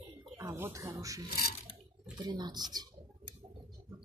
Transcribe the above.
А вот хороший. 13.